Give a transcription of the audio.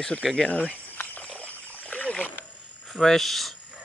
Lisod kay na. Fresh.